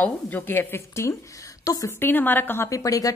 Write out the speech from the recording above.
जो कि है 15। तो 15 हमारा कहाँ पे पड़ेगा?